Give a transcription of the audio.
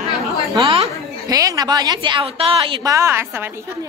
ฮะ เพลงนะบ่ ยังสิเอาต่ออีกบ่ สวัสดีคุณ